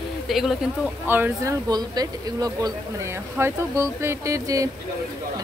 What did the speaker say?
তো এগুলো কিন্তু original gold plate. এগুলো গোল্ড মানে হয়তো গোল্ড প্লেটের যে।